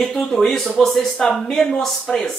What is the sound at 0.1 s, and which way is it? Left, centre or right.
Speech, centre.